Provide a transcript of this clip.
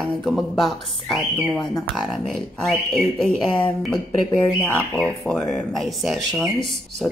Kailangan ko mag-box at gumawa ng caramel. At 8 a.m., mag-prepare na ako for my sessions. So,